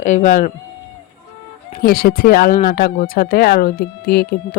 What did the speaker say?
এবার এসেছি আলনাটা গোছাতে, আর ওই দিক দিয়ে কিন্তু।